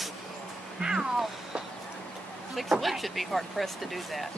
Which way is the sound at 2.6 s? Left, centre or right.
Centre.